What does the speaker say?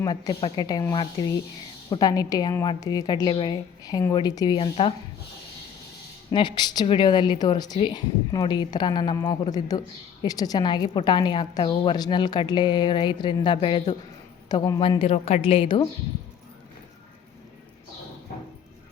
ಮತ್ತು ಪ್ಯಾಕೆಟ್ ಹೆಂಗೆ ಮಾಡ್ತೀವಿ, ಪುಟಾಣಿ ಹಿಟ್ಟು ಹೆಂಗೆ ಮಾಡ್ತೀವಿ, ಕಡಲೆಬೇಳೆ ಹೆಂಗೆ ಹೊಡಿತೀವಿ ಅಂತ ನೆಕ್ಸ್ಟ್ ವಿಡಿಯೋದಲ್ಲಿ ತೋರಿಸ್ತೀವಿ. ನೋಡಿ, ಈ ಥರ ನನ್ನಮ್ಮ ಹುರಿದಿದ್ದು ಎಷ್ಟು ಚೆನ್ನಾಗಿ ಪುಟಾಣಿ ಆಗ್ತವೆ. ಒರಿಜಿನಲ್ ಕಡಲೆ ರೈತರಿಂದ ಬೆಳೆದು ತೊಗೊಂಬಂದಿರೋ ಕಡಲೆ ಇದು.